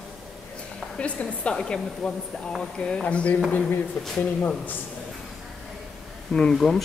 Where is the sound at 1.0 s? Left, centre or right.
Left.